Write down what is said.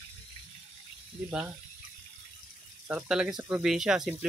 Di ba? Sarap talaga sa probinsya. Simple.